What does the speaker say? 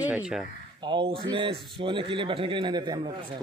अच्छा। और उसमें सोने के लिए, बैठने के लिए नहीं देते हम लोग को सर।